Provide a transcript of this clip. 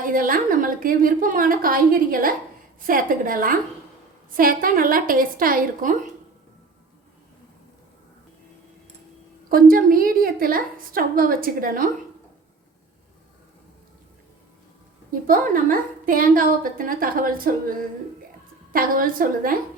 இதெல்லாம் நம்மளுக்கு விருப்பமான காய்கறிகளை சேர்த்துக்கிடலாம். சேர்த்தா நல்லா டேஸ்ட்டாக இருக்கும். கொஞ்சம் மீடியத்தில் ஸ்டவ்வை வச்சுக்கிடணும். இப்போது நம்ம தேங்காவை பற்றின தகவல் சொல்லுதேன்.